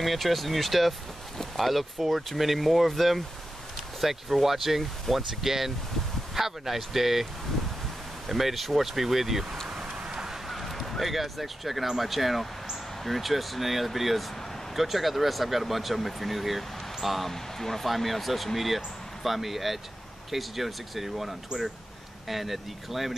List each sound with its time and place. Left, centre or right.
0.0 s speech: centre
8.3 s speech: centre
9.9 s goose: centre
10.5 s speech: centre
17.3 s speech: centre